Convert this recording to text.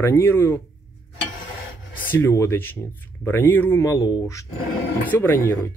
Бронирую селедочницу, бронирую молочницу. И все бронируете.